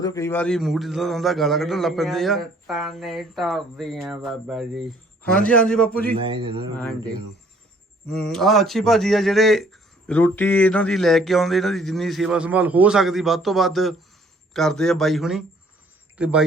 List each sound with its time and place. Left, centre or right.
0.0 s a man's voice: centre
6.1 s a man's voice: centre
8.1 s a man's voice: centre